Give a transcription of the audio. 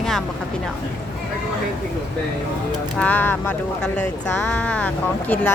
งามบ่คะพี่น้อง จ้ามาดูกันเลยจ้า ของกินหลาย